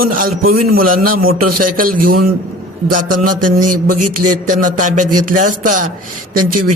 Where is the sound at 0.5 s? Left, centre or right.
Right.